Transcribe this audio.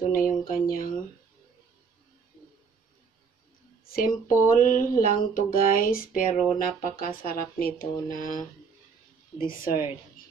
Ito na yung kanyang simple lang to guys, pero napakasarap nito na dessert.